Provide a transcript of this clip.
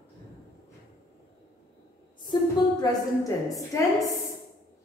Simple present tense. Tense.